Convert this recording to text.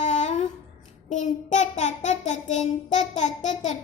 Tin ta ta ta ta tin ta ta ta ta.